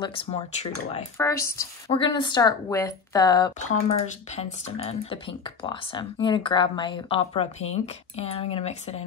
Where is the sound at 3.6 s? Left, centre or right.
Left.